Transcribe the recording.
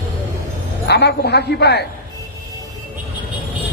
আমার খুব হাসি পায়।